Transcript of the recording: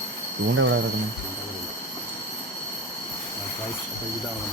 ചൂണ്ട എവിടെ കിടക്കുന്നത്? അപ്പോൾ ഇതാണ്.